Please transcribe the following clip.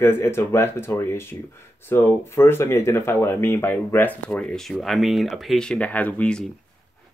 Because it's a respiratory issue. So first, let me identify what I mean by respiratory issue. I mean a patient that has wheezing.